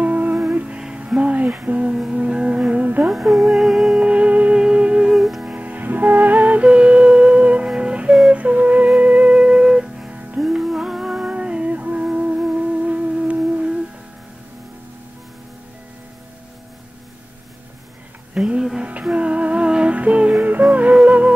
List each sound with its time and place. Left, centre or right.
0.0 s music: right
0.7 s music: centre
3.1 s music: centre
4.0 s music: right
5.1 s music: centre
5.4 s music: right
8.1 s a sound: centre
8.4 s music: right
10.4 s music: centre
18.3 s music: centre